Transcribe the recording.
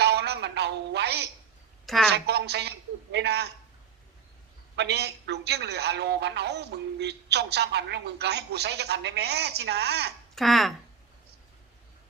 ก่านั้นมันเอาไว้ ค่ะ ใส่กล่องใส่หยังไว้นะ วันนี้ลุงเที่ยงเลยฮัลโหลมัน เอา มึงมีสองสามอันแล้วมึงก็ให้กูใช้จักอันได้ไหมสินะ ค่ะ